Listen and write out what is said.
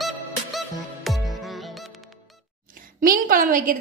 மீன் குழம்பு வைக்கிறது.